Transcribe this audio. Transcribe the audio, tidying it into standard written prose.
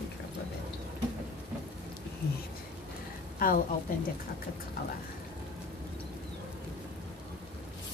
Drop a bit. I'll open the Coca-Cola.